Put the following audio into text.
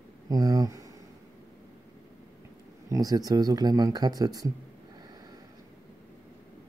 Ja. Muss jetzt sowieso gleich mal einen Cut setzen.